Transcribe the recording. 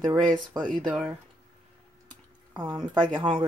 The rest for either if I get hungry.